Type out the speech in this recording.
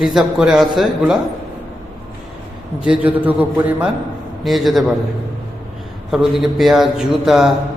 Reserve করে আছে এগুলা, যে যতটুকু পরিমাণ নিয়ে যেতে পারে। তার ওদিকে পেঁয়াজ, জুতা।